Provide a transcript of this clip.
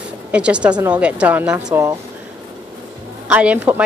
It just doesn't all get done, that's all. I didn't put my